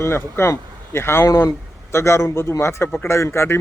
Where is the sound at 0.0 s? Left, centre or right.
Left.